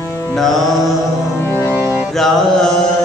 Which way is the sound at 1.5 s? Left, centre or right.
Left.